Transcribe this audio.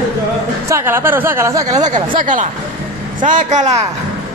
Sácala, perro, sácala, sácala, sácala, sácala. Sácala.